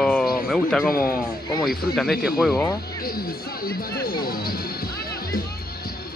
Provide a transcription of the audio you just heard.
Me gusta cómo disfrutan de este juego.